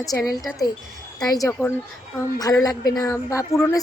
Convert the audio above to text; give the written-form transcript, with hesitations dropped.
চ্যানেলটাতে, তাই যখন ভালো লাগবে না বা পুরনো।